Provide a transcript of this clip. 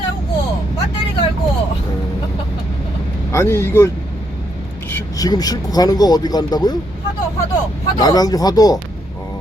세우고 배터리 갈고. 아니 이거 지금 싣고 가는 거 어디 간다고요? 화도. 남양주 화도.